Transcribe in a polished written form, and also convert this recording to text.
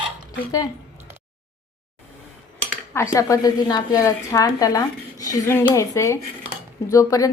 ठीक आहे. अशा पद्धतीनं आपल्याला छान त्याला शिजून घ्यायचं आहे जोपर्यंत.